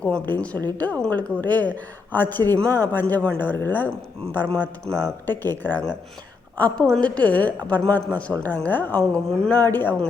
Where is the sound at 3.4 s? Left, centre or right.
Left.